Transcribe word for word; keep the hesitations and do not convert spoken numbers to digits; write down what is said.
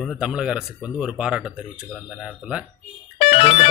வந்து தமிழக அரசுக்கு வந்து ஒரு பாராட்டை தெரிவிச்சுக்கிறேன் இந்த நேரத்தில். இப்போ வந்து.